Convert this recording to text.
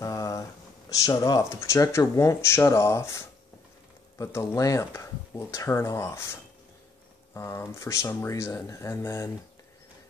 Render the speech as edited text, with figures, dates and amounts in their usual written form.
shut off. The projector won't shut off, but the lamp will turn off for some reason. And then